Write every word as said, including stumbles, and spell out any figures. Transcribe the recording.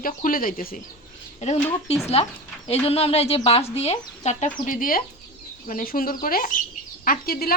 এটা খুলে যাইতেছে, এটা কিন্তু খুব পিছলা। এই জন্য আমরা এই যে বাঁশ দিয়ে চারটা খুঁটি দিয়ে মানে সুন্দর করে আটকে দিলাম।